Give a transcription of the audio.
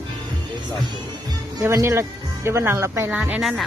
เดี๋ยววันหลังเราไปร้านไอ้นั่นอ่ะ